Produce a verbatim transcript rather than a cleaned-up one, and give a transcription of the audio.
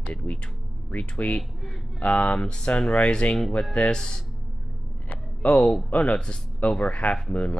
Did we retweet? Um, sun rising with this. Oh, oh no, it's just over half moon.